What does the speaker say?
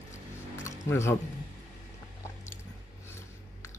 นี่ครับ